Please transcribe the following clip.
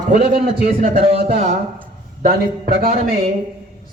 కులగణన చేసిన తర్వాత దాని ప్రకారమే.